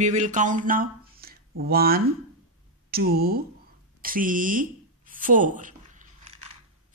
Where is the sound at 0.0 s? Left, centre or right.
Centre.